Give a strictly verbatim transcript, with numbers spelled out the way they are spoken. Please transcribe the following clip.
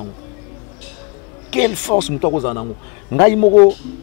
Quelle force moto akozala nango? Ngai moko.